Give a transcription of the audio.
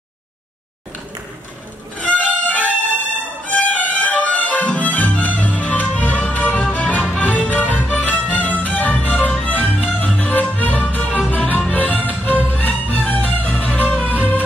(no speech)